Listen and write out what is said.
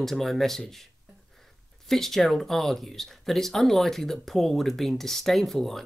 To my message. Fitzgerald argues that it's unlikely that Paul would have been disdainful like